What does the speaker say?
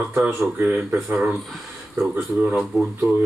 O que empezaron o que estuvieron a un punto.